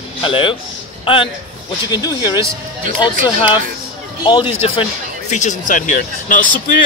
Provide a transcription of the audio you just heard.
Hello. And what you can do here is you also have all these different features inside here. Now, Superior.